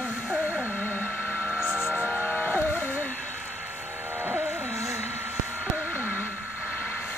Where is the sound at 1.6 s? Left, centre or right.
Centre.